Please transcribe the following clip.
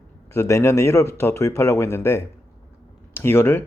그래서 내년에 1월부터 도입하려고 했는데 이거를